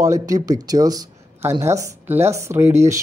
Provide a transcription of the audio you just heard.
Quality pictures and has less radiation.